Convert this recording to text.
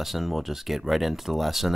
Lesson. We'll just get right into the lesson.